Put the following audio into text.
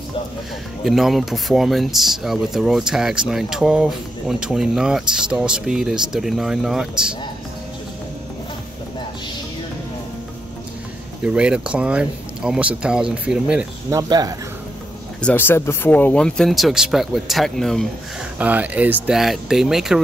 Your normal performance with the Rotax 912, 120 knots, stall speed is 39 knots. Your rate of climb, almost 1,000 feet a minute. Not bad. As I've said before, one thing to expect with Tecnam is that they make a